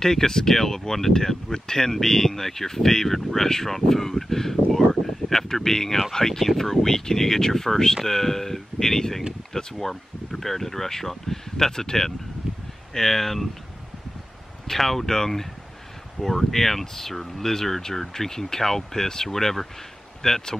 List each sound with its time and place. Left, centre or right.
0.0 s speech: centre
12.4 s a sound: centre
12.9 s speech: centre
14.7 s speech: centre